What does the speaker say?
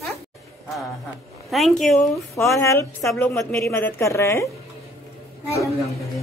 Thank you for help, सब लोग मेरी मदद कर रहे हैं।